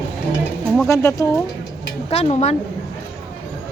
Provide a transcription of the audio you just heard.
Oh, maganda to, oh. Magkano man?